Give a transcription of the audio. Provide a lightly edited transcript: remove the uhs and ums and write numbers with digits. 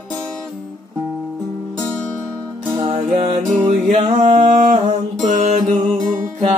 Tanganmu yang penuh.